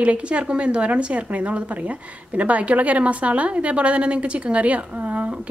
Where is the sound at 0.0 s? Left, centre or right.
Right.